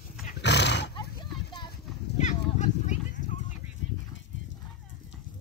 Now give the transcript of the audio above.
I feel like that's reasonable. Yeah, a scrape is totally reasonable.